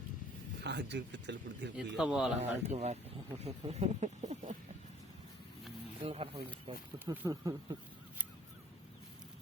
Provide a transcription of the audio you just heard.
నాకు చూపించాలి ఇప్పుడు. ఎత్తుకోపోవాలా? చిన్న ఫోటోలు తీసుకో.